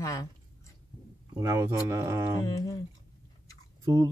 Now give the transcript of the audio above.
When I was on the food.